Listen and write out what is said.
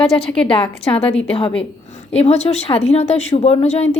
জ্যাঠাকে ডাক, চাঁদা দিতে হবে। এবছর স্বাধীনতার সুবর্ণ জয়ন্তী।